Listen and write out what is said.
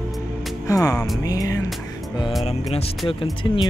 Oh man, but I'm gonna still continue.